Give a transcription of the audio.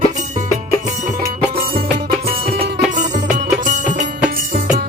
(no speech)